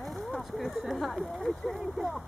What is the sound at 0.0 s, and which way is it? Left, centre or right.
Speech, centre.